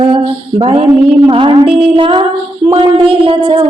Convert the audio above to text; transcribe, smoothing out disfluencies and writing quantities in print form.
बाई मी मांडीला मांडीला.